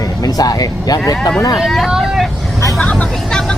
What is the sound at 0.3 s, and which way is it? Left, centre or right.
Speech, left.